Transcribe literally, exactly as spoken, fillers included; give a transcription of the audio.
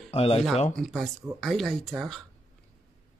Highlighter. Et là, on passe au highlighter.